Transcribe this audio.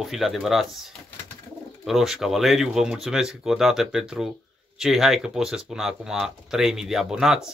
Adevărați Roșca Valeriu. Vă mulțumesc încă o dată pentru cei, hai că pot să spun acum, 3000 de abonați.